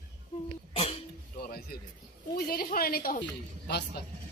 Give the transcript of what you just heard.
ডরাইছে রে। ওই যে সরাই নাই তখন। বাস্তা।